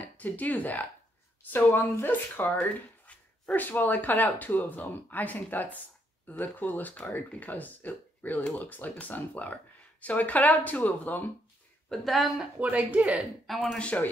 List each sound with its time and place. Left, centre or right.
0.0 s speech: left
1.5 s speech: left
11.9 s speech: centre
12.5 s speech: right
13.1 s speech: centre
13.7 s speech: left